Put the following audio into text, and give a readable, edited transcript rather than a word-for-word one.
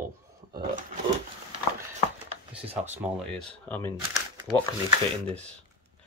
This is how small it is. I mean, what can you fit in this?